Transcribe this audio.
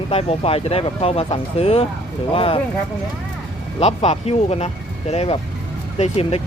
ใต้โปรไฟล์จะได้แบบเข้ามาสั่งซื้อ หรือว่า ครึ่งครับตรงนี้ รับฝากหิ้วกันนะ จะได้แบบ ได้ชิมได้